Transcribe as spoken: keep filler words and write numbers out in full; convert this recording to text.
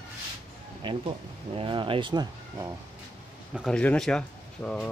Ayan po, ayos na. Oh. Nakarelyo na siya. So,